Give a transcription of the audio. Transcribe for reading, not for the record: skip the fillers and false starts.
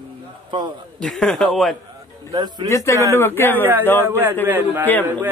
What? That's Just take a look at camera, dog. Just take a look at camera.